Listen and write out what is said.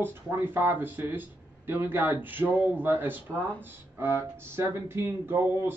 25 assists. Then we got Joel L'Esperance, 17 goals,